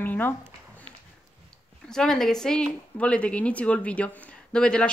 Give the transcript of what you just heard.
Solamente che se volete che inizi col video dovete lasciare.